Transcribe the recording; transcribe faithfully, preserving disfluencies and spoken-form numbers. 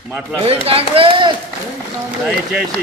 మాట్లాడతాను. దయచేసి.